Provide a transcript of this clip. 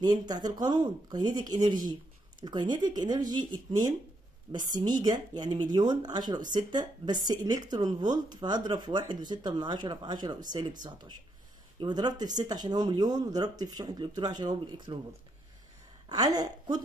2 بتاعت القانون kinetic energy. ال kinetic energy 2 بس ميجا يعني مليون 10 أس 6 بس الكترون فولت، فهضرب في 1.6 في 10 أس سالب 19. يبقى ضربت في 6 عشان هو مليون، وضربت في شحنة الالكترون عشان هو بالالكترون فولت، على كتلة.